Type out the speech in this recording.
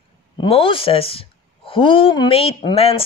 Moses, who made man's